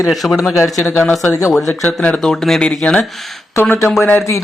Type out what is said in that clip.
രക്ഷപ്പെടുന്ന കാഴ്ചയാണ് കാണാൻ സാധിക്കുക. 1 ലക്ഷത്തിനടുത്ത് വോട്ട് നേടിയിരിക്കുകയാണ്. 99,000.